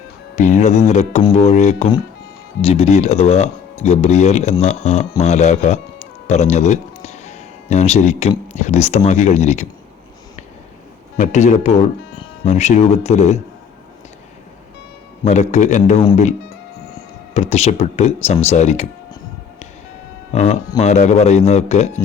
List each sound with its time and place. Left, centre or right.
0.3 s speech: left
11.2 s speech: left
15.2 s speech: left
17.3 s speech: left
20.3 s speech: left